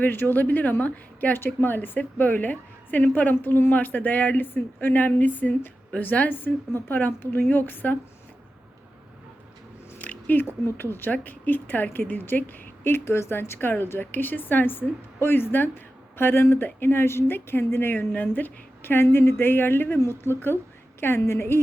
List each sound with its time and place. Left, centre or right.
0.0 s speech: left
10.0 s biting: left
10.4 s speech: left
18.1 s speech: left